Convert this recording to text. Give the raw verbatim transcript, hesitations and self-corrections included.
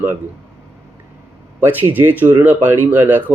આવ્યું. પછી જે ચૂર્ણ પાણીમાં નાખવામાં.